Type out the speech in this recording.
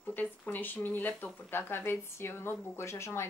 Puteți pune și mini laptopuri dacă aveți notebook-uri și așa mai.